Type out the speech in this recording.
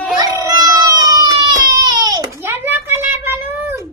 Yellow color balloon.